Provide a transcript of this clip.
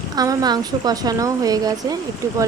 আমার মাংস কষানোও হয়ে গেছে, একটু পরে।